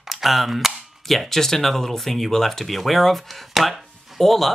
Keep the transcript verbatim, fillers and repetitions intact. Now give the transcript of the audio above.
Um, yeah, just another little thing you will have to be aware of. But all up,